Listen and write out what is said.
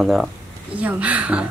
Yog.